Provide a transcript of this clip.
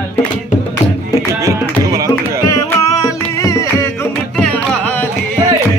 घुंघटे वाली, घुंघटे वाली।